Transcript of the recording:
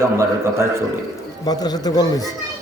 পয়গম্বরের কথা চলি। বাতাসে তো গল।